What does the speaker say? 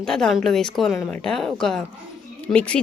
దాంట్లో వేసుకోవాలన్నమాట. ఒక మిక్సీ.